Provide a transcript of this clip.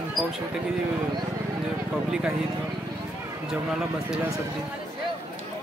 पाहू शकता की म्हणजे पब्लिक आहे इथं जेवणाला बसलेल्या सध्या.